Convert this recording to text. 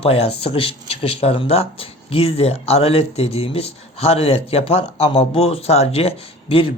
Rampaya sıkış çıkışlarında gizli aralet dediğimiz hararet yapar ama bu sadece bir.